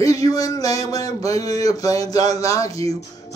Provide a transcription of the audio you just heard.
Hit you in land when your plans I like you.